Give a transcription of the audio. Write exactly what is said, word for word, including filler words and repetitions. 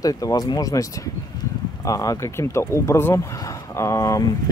Это возможность а, каким-то образом а,